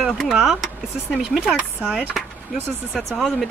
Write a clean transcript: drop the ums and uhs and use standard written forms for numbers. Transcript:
Hunger. Es ist nämlich Mittagszeit. Justus ist ja zu Hause mit